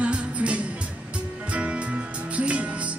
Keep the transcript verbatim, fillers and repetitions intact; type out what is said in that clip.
My prayer, please.